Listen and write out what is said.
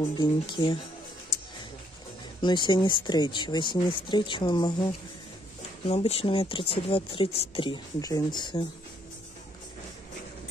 Голубенькие. Но если они стрейчевые. Если не стрейчевые, могу. Но обычно у меня 32-33 джинсы.